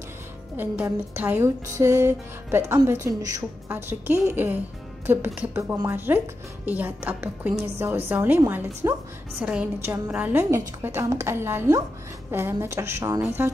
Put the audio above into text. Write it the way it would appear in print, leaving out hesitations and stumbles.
እንደምታዩት በጣም በትንሹ አድርጌ ክብ ክብ በማድረግ እያጣበኩኝ እዛው እዛው ላይ ማለት ነው ስራዬን እጀምራለሁ። እጅግ በጣም ቀላል ነው። መጨረሻውን አይታችሁ።